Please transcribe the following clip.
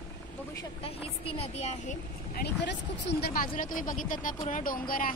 बघू शकता, हीच ती नदी आहे आणि खरंच खूप सुंदर. बाजूला तुम्ही बघितलं ना, पूर्ण डोंगर आहे.